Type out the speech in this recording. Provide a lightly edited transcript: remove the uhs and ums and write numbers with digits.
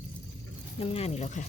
งามๆ อีกแล้วค่ะ